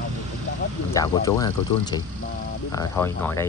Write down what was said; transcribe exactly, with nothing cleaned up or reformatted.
Em chào cô chú ha, cô chú anh chị. À, thôi ngồi đây.